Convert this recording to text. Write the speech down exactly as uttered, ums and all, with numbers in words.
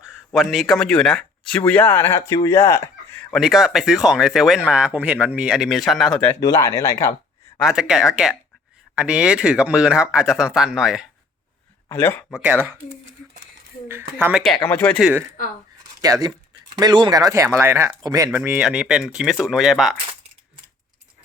วันนี้ก็มาอยู่นะ ชิบูย่านะครับ ชิบูย่า วันนี้ก็ไปซื้อของในเซเว่นมา ผมเห็นมันมีแอนิเมชันน่าสนใจ ดูหลานนี่หลายคำมาจะแกะก็แกะ อันนี้ถือกับมือนะครับ อาจจะสั่นๆหน่อยเอาเร็ว มาแกะแล้ว ถ้าไม่แกะก็มาช่วยถือ อ๋อ แกะที่ไม่รู้เหมือนกันว่าแถมอะไรนะฮะ ผมเห็นมันมีอันนี้เป็นคิมิสุโนะยาอิบะ